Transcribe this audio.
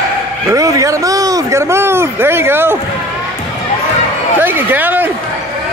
Move, you gotta move, you gotta move. There you go. Take it, Gavin.